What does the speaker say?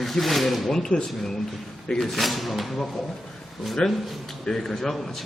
기본이 되는 원투였습니다. 원투. 여기에서 연습을 한번 해봤고 오늘은 여기까지 하고 마치겠습니다.